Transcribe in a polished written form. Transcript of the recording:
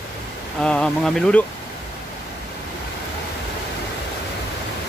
Mengambil wudhu.